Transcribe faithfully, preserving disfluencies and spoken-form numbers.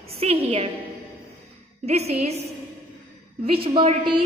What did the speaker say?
See here. This is which bird it is?